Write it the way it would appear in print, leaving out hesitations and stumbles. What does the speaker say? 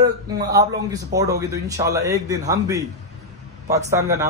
आप लोगों की सपोर्ट होगी तो इंशाल्लाह एक दिन हम भी पाकिस्तान का नाम।